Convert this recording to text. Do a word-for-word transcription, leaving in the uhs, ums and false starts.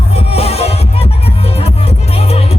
แค่ปัญญาที่ทำที่ไปหาอยู่